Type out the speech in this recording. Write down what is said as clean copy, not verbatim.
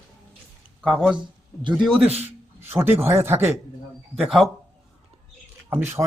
কাগজ যদি ওদের সঠিক হয়ে থাকে দেখাও, আমি।